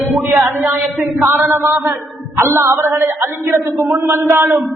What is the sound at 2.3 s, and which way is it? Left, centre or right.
Speech, right.